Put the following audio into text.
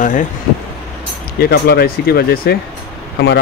है। ये coupler IC की वजह से हमारा।